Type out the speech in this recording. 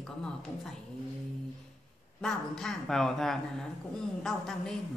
Có mà cũng phải 3-4 tháng. 3-4 tháng là nó cũng đau tăng lên.